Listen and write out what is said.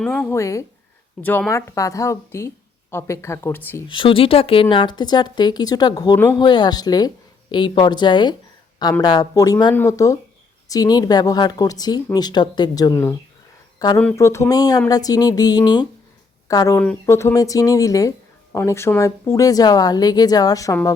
হয়ে জমাট বাঁধা অবধি অপেক্ষা করছি। সুজিটাকে নাড়তে চাড়তে কিছুটা ঘন হয়ে আসলে এই পর্যায়ে আমরা পরিমাণ মতো চিনির ব্যবহার করছি মিষ্টত্বের জন্য। কারণ প্রথমেই আমরা চিনি দিইনি, কারণ প্রথমে চিনি দিলে অনেক সময় পুড়ে যাওয়া, লেগে যাওয়ার সম্ভাবনা।